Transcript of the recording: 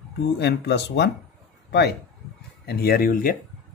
2n plus 1 pi, and here you will get.